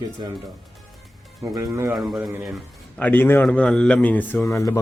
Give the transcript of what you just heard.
വെച്ചതാണ് കേട്ടോ. മുകളിൽ നിന്ന് കാണുമ്പോൾ എങ്ങനെയാണ്, അടിയിൽ നിന്ന് കാണുമ്പോൾ നല്ല മിനുസവും നല്ല.